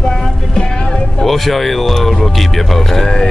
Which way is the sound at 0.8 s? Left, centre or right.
Left.